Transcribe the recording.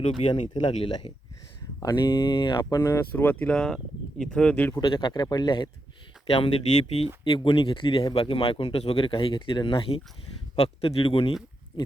Kilo बियाणं इथे लागलेलं आहे. आणि आपण सुरुवातीला इथं 1.5 फुटाच्या काकऱ्या पडल्या आहेत, त्यामध्ये DAP एक गोणी घेतलेली आहे, बाकी मायकोन्टस वगैरे काही घेतलेलं नाही, फक्त 1.5 गोणी.